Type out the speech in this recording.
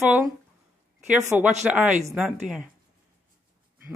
Careful, watch the eyes, not there.